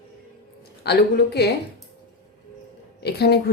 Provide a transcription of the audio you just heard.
আলুগুলোকে এখানে।